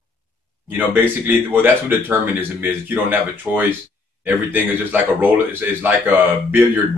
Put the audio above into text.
You know, basically, well, that's what determinism is. You don't have a choice. Everything is just like a roller. It's like a billiard.